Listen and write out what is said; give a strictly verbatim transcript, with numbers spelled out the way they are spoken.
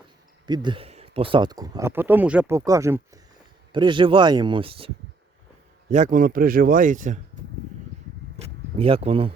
Під посадку. А потім вже покажемо приживаємость. Як воно приживається, як воно.